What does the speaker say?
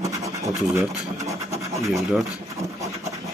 34 24.